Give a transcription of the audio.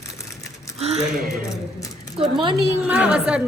Good morning มาว่าซั่น